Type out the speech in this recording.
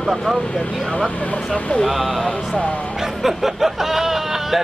Bakal menjadi alat pemersatu bangsa.